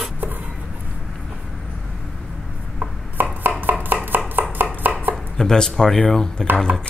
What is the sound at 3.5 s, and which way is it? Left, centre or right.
Chopping, right.